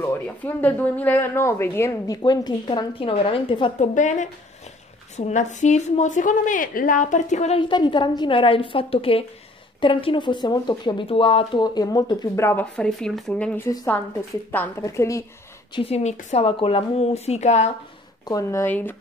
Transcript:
Gloria, film del 2009 di Quentin Tarantino, veramente fatto bene, sul nazismo. Secondo me la particolarità di Tarantino era il fatto che Tarantino fosse molto più abituato e molto più bravo a fare film sugli anni 60 e 70, perché lì ci si mixava con la musica, con il